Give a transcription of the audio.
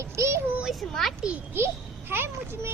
बेटी हूँ इस माटी की, है मुझ में।